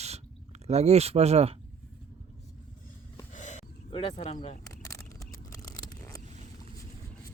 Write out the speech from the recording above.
লাগিস পাশা। ওইটা স্যার আমরা।